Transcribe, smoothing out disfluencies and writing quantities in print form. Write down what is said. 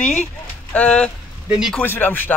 Der Nico ist wieder am Start.